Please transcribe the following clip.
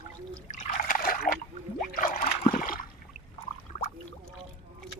(no speech)